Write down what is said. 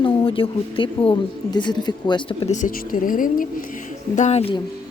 Одягу, типу дезінфікує, 154 гривні. Далі.